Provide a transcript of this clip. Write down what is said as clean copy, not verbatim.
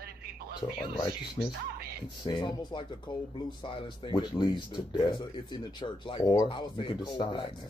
to unrighteousness and sin, It's almost like the cold blue silence thing that which leads to death. It's in the church. Like I would say or you can decide.